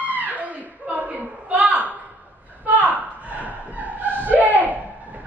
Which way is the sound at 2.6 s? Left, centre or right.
Right.